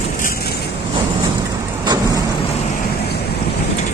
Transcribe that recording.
(no speech)